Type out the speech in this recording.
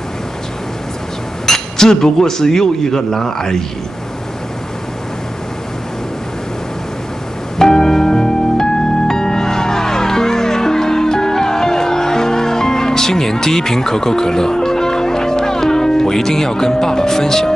只不过是又一个人而已。新年第一瓶可口可乐，我一定要跟爸爸分享。